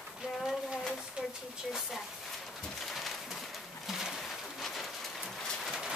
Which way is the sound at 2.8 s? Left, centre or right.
Centre.